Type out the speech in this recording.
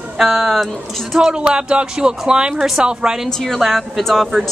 She's a total lap dog. She will climb herself right into your lap if it's offered.